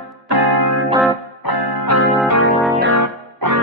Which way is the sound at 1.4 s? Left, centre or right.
Left.